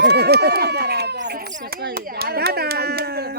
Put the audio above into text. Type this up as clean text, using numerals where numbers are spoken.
Tata.